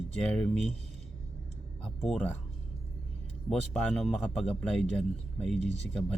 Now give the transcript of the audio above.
Jeremy Apura. Boss, paano makapag-apply dyan? May agency ka ba?